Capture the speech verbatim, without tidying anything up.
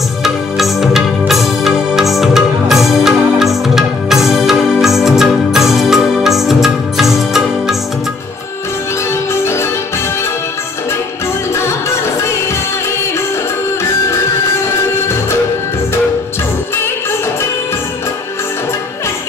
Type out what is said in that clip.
मैं कोल्हापुर से आई हूँ। ठुमके ठुमके।